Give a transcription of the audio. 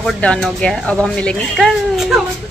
वो डन हो गया है, अब हम मिलेंगे कल।